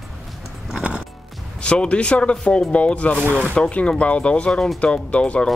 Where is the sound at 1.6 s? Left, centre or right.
Centre.